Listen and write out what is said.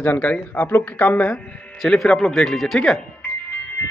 जानकारी आप लोग के काम में है। चलिए फिर आप लोग देख लीजिए, ठीक है।